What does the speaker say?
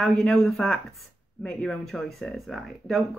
Now you know the facts, make your own choices, right? Don't